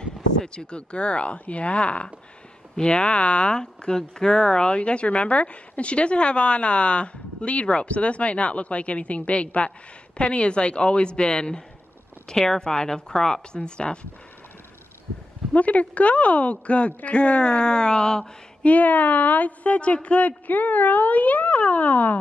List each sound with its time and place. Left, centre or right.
0.0 s speech: left
12.3 s speech: centre
15.5 s a woman's voice: left; by 18.3 s centre
18.6 s a woman's voice: left